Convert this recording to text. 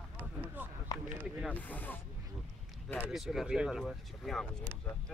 Beh, adesso che arriva lo ci proviamo, scusa.